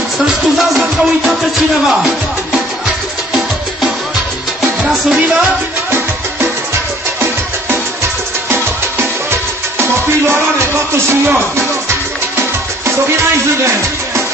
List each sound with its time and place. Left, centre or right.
0.6 s music: centre
8.5 s music: right